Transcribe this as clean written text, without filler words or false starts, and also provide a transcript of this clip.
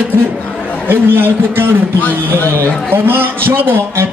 Eku, ewia eku kan lo pii. Ɔ maan sran bɔ ɛ